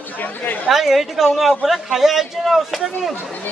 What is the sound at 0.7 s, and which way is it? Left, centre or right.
A man's voice, centre.